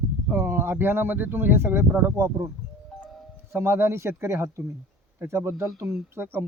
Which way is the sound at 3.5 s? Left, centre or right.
Right.